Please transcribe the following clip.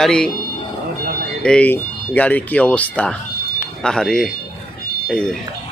গাড়ি, এই গাড়ির কি অবস্থা, আহারে, এই যে।